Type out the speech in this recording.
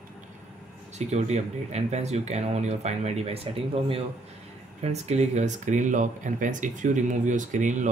Security update. And friends, you can on your Find My Device setting from here. Friends, click here screen lock, and friends, if you remove your screen lock.